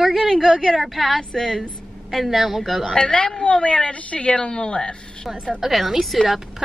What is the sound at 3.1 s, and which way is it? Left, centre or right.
A woman's voice, left.